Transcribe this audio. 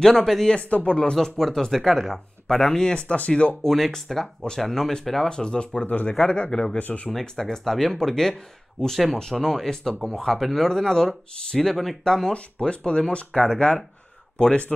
Yo no pedí esto por los dos puertos de carga. Para mí esto ha sido un extra, o sea, no me esperaba esos dos puertos de carga, creo que eso es un extra que está bien porque usemos o no esto como hub en el ordenador, si le conectamos, pues podemos cargar por estos.